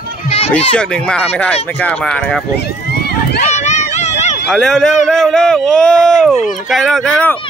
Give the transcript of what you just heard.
อีกเชือกหนึ่งมาไม่ได้ไม่กล้ามานะครับผม เอาเร็วเร็วเร็วเร็วโอ้ ใกล้แล้วใกล้แล้ว